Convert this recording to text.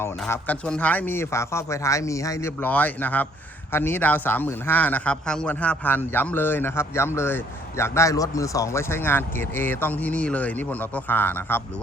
นะครับกันชนท้ายมีฝาครอบไฟท้ายมีให้เรียบร้อยนะครับคันนี้ดาวน์35,000นะครับค่างวด5,000 ย้ำเลยนะครับ ย้ำเลยอยากได้รถมือ 2 ไว้ใช้งานเกรด A ต้องที่นี่เลยนิพนธ์ออโต้คาร์นะครับหรือ